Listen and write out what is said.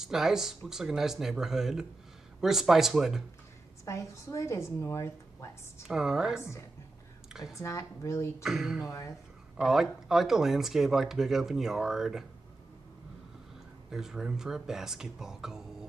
It's nice. Looks like a nice neighborhood. Where's Spicewood? Spicewood is northwest. All right. Austin. It's not really too north. I like the landscape. I like the big open yard. There's room for a basketball goal.